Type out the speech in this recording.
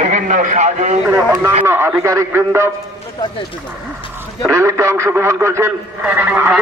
বিভিন্ন সাজে অন্যান্য আধিকারিক বৃন্দ র্যালিতে অংশগ্রহণ করছেন।